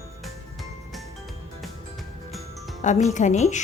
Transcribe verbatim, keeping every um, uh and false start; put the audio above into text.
আমি এখানে।